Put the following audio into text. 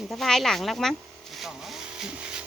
สะพายหลังแล้วมั้ง